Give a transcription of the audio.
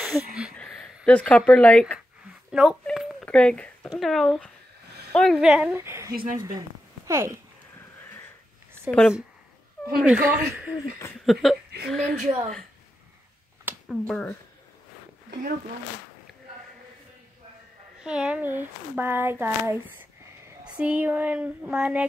Does Copper like? Nope. Greg? No. Or Ben. His name's Ben. Hey. Put him. Oh my god. Ninja. Burr. Hammy. Bye, guys. See you in my next.